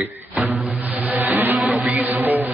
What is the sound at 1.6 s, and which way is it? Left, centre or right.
Music, centre.